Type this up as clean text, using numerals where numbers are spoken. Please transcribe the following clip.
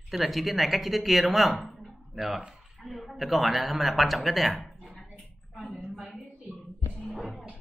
Tức là chi tiết này cách chi tiết kia đúng không? Rồi. Thế câu hỏi là quan trọng nhất đấy à?